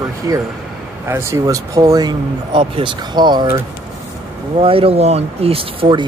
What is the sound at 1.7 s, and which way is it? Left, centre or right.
Speech, right.